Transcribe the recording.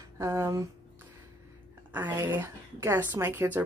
I guess my kids are